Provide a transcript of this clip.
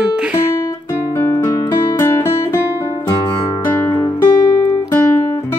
(no speech)